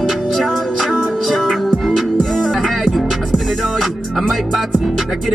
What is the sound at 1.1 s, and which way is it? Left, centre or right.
Music, centre.